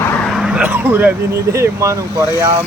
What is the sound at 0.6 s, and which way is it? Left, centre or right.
Speech, right.